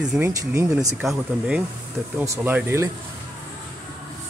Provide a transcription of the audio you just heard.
Simplesmente lindo nesse carro também, o tetão solar dele.